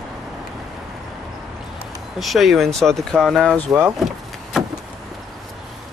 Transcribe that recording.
I'll show you inside the car now as well.